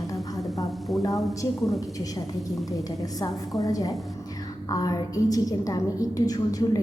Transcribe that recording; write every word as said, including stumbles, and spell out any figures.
সাদা ভাত বা পোলাও যে কোনো কিছুর সাথে কিন্তু এটাকে সার্ভ করা যায়। আর এই চিকেনটা আমি একটু ঝোল ঝোল।